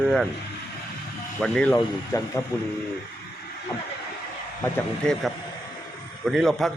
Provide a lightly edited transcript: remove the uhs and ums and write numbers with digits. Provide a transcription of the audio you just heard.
อน วันนี้เราอยู่จันทบุรี มาจากกรุงเทพครับ วันนี้เราพัก